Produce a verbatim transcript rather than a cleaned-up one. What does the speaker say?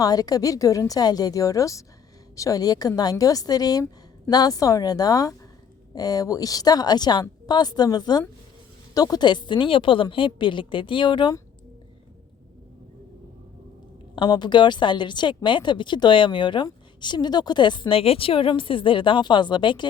Harika bir görüntü elde ediyoruz. Şöyle yakından göstereyim. Daha sonra da e, bu iştah açan pastamızın doku testini yapalım hep birlikte diyorum. Ama bu görselleri çekmeye tabii ki doyamıyorum. Şimdi doku testine geçiyorum. Sizleri daha fazla bekletmiyorum.